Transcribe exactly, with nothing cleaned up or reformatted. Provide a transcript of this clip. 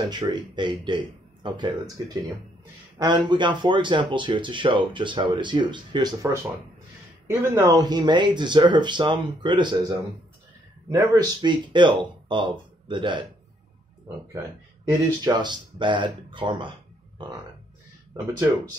Century A D. Okay, let's continue. And we got four examples here to show just how it is used. Here's the first one. Even though he may deserve some criticism, never speak ill of the dead. Okay. It is just bad karma. All right. Number two.